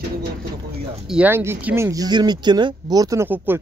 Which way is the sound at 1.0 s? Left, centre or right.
Centre.